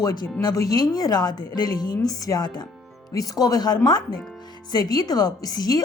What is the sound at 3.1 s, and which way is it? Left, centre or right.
Speech, left.